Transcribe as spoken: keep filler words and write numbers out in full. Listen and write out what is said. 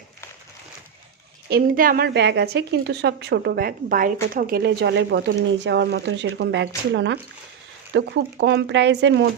এমনিতে আমার ব্যাগ আছে, কিন্তু সব ছোট ব্যাগ, বাইরে কোথাও গেলে জলের বোতল নিয়ে যাওয়ার মতন সেরকম ব্যাগ ছিল না। তো খুব কম প্রাইসের মধ্যে।